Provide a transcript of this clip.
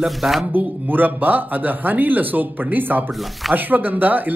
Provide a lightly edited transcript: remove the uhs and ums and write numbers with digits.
Bamboo முரப்பா, அதை ஹனில choke பண்ணி சாப்பிடலாம். அஸ்வகந்தா.